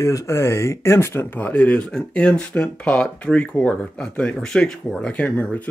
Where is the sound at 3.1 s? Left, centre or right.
Centre.